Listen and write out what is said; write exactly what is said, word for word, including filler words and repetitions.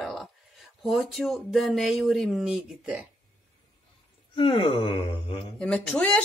Hoću da ne jurim nigde. Jel me čuješ?